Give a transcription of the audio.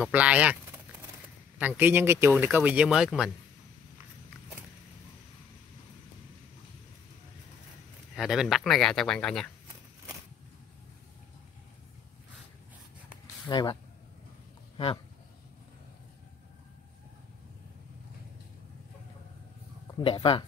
Một like ha, đăng ký nhấn cái chuông để có video mới của mình. Để mình bắt nó ra cho các bạn coi nha. Đây bạn, không? Cũng đẹp ha.